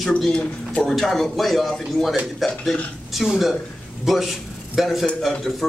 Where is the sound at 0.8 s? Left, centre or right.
Centre.